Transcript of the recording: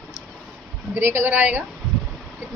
Grey colour आएगा। कितना।